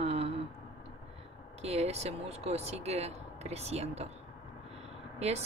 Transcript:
Que ese musgo sigue creciendo. Y es